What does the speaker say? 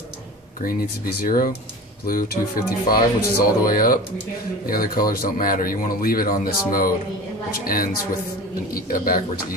Green needs to be 0, blue 255, which is all the way up. The other colors don't matter. You want to leave it on this mode, which ends with a backwards E.